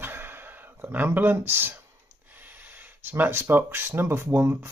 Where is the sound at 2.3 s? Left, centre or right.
Right.